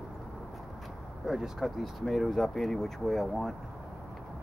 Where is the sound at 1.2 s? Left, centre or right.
Centre.